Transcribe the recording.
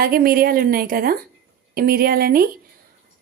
అలాగే మిరియాలు ఉన్నాయి కదా, ఈ మిరియాలని